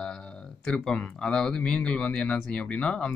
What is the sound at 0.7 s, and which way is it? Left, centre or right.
Speech, centre.